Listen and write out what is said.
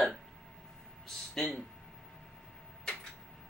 Stint.